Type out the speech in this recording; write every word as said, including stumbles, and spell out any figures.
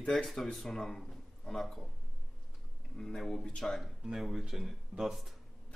Tekstovi su nam onako neuobičajeni. Neuobičajeni, dosta.